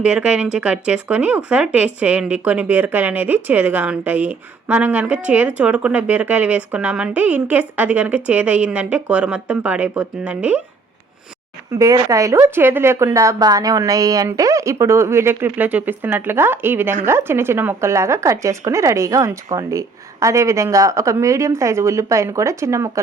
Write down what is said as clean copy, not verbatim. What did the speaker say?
బీరకాయ నుంచి కట్ చేసుకొని ఒకసారి టేస్ట్ చేయండి. కొన్ని బీరకాయలు అనేది చేదుగా ఉంటాయి. మనం కనుక చేదు చూడకుండా బీరకాయలు వేసుకున్నామంటే ఇన్ కేస్ అది కనుక చేదు అయ్యిందంటే కూర మొత్తం పాడైపోతుందండి. బీరకాయలు చేదు లేకుండా బాగానే ఉన్నాయి అంటే ఇప్పుడు వీడియో క్లిప్లో చూపిస్తున్నట్లుగా ఈ విధంగా చిన్న చిన్న ముక్కల్లాగా కట్ చేసుకుని రెడీగా ఉంచుకోండి. అదేవిధంగా ఒక మీడియం సైజు ఉల్లిపాయను కూడా చిన్న ముక్కలు.